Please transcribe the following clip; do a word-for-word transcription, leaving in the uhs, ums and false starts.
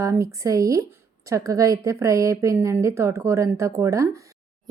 Mix అయ్యి చక్కగా అయితే ఫ్రై అయిపోయిందండి తోటకూర అంతా కూడా.